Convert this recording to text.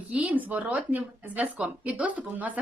Моїм зворотнім зв'язком і доступом на.